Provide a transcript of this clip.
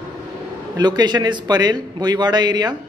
Location is Parel, Bhoiwada area.